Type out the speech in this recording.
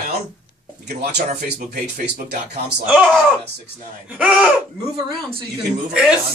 You can watch on our Facebook page, facebook.com/ms69. Move around so you can move around.